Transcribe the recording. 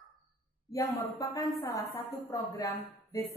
yang merupakan salah satu program The.